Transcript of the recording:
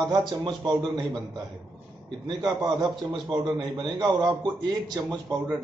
आधा चम्मच पाउडर नहीं बनता है, इतने का आधा चम्मच पाउडर नहीं बनेगा और आपको 1 चम्मच पाउडर।